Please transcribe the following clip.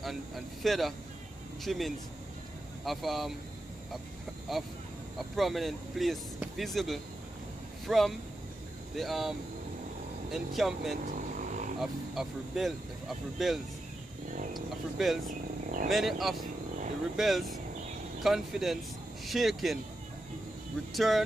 And feather trimmings of a prominent place visible from the encampment of rebels. Many of the rebels, confidence shaken, returned.